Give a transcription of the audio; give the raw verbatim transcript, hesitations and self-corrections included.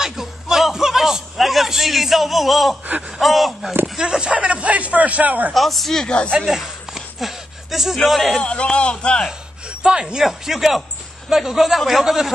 Michael, Mike, put my, oh, like a stinking tofu. Oh, oh. There's a time and a place for a shower. I'll see you guys And later. This is not it. Run out of time. Fine, you know, you go. Michael, go that way. I'll go this way.